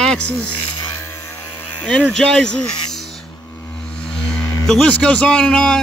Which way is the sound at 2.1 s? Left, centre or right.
Centre.